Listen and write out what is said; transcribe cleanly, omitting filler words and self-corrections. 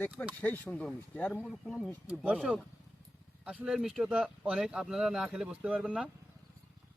দেখবেন সেই সুন্দর মিষ্টি, এর মধ্যে কোনো মিষ্টি বল দর্শক, আসলে এর মিষ্টতা অনেক, আপনারা না খেলে বুঝতে পারবেন না।